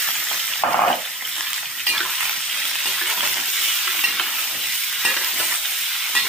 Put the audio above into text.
(no speech)